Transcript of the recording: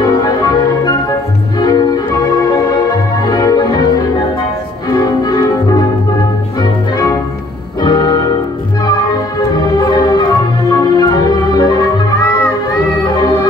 (no speech)